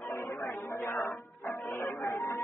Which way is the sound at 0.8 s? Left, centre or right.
Left.